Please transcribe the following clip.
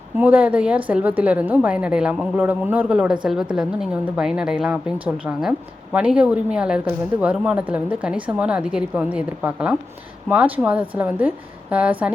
மூதாதையர் செல்வத்திலிருந்தும் பயனடையலாம். உங்களோட முன்னோர்களோட செல்வத்திலிருந்தும் நீங்கள் வந்து பயனடையலாம் அப்படின்னு சொல்கிறாங்க. வணிக உரிமையாளர்கள் வந்து வருமானத்தில் வந்து கணிசமான அதிகரிப்பை வந்து எதிர்பார்க்கலாம். மார்ச் மாதத்தில் வந்து சனி.